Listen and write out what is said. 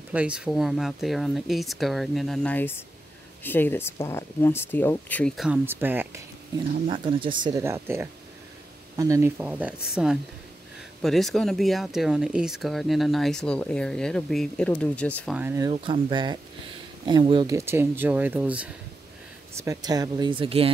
Place for them out there on the East Garden in a nice shaded spot once the oak tree comes back. You know, I'm not going to just sit it out there underneath all that sun. But it's going to be out there on the East Garden in a nice little area. It'll do just fine, and it'll come back, and we'll get to enjoy those spectabilis again.